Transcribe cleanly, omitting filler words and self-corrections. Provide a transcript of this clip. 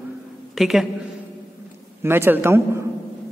ठीक है, मैं चलता हूँ।